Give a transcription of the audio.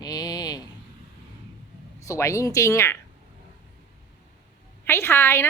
นี่ สวยจริงๆอ่ะ ให้ทายนะ